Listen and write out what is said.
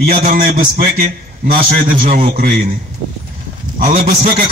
Ядерної безпеки нашої держави України. Але безпека